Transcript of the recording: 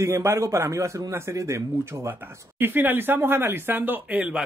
Sin embargo, para mí va a ser una serie de muchos batazos. Y finalizamos analizando el